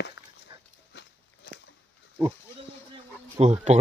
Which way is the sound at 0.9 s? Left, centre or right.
Left.